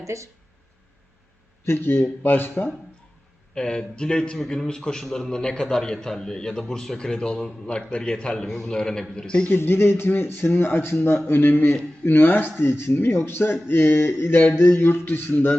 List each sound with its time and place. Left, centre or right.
1.6 s speech: left
3.5 s a man's voice: centre
8.4 s a man's voice: centre
9.5 s speech: left
15.3 s a man's voice: left